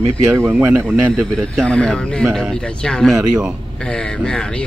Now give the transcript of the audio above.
Me 24 onen David Acana me aryo. Me aryo.